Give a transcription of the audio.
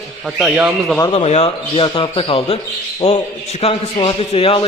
Hatta yağımız da vardı ama yağ diğer tarafta kaldı. O çıkan kısmı hafifçe yağla.